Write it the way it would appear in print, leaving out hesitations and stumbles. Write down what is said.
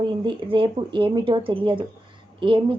రేపు ఏమిటో తెలియదు. ఏమి.